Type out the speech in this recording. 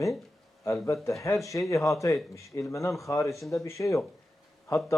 Elbette her şeyi ihata etmiş. İlminin haricinde bir şey yok. Hatta